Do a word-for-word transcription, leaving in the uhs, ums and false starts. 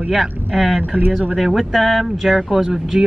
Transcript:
Yeah, and Kalia's over there with them. Jericho is with Gio.